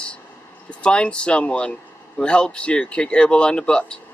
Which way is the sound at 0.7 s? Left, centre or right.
Centre.